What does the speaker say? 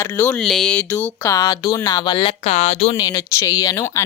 లేదు, కాదు, నా వల్ల కాదు, నేను చెయ్యను.